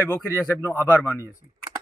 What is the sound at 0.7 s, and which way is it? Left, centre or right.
Speech, left.